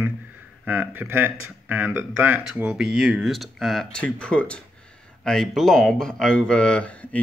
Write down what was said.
Pipette, and that will be used to put a blob over